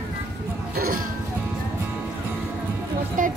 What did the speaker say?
Water.